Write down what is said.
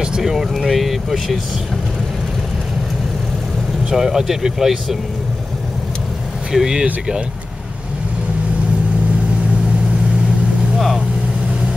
Just the ordinary bushes. So I did replace them a few years ago. Wow.